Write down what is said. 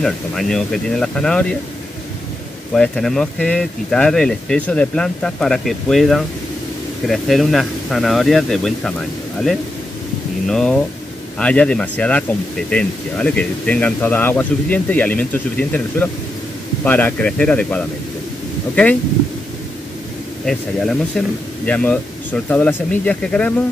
El tamaño que tiene la zanahoria, pues tenemos que quitar el exceso de plantas para que puedan crecer unas zanahorias de buen tamaño, ¿vale? Y no haya demasiada competencia, ¿vale? Que tengan toda agua suficiente y alimento suficiente en el suelo para crecer adecuadamente, ¿ok? Esa ya hemos soltado las semillas que queremos.